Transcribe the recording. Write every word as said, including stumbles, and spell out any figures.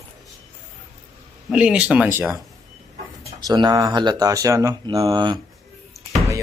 Malinis naman siya. So nahalata siya, no, na.